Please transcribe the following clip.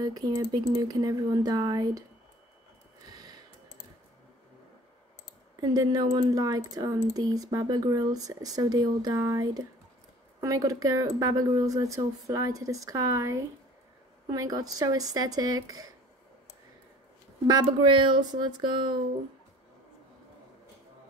Came a big nuke and everyone died. And then no one liked these Baba Grills, so they all died. Oh my god, Baba Grills, let's all fly to the sky. Oh my god, so aesthetic. Baba Grills, let's go.